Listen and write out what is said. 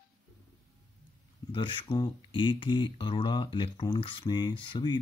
दर्शकों, AK Arora electronics में सभी।